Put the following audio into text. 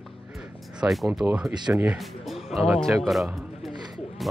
再婚と一緒に上がっちゃうから。ま